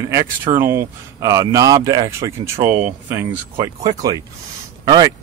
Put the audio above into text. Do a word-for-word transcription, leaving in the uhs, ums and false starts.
An external uh, knob to actually control things quite quickly. All right.